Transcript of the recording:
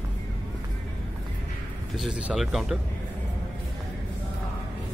This is the salad counter.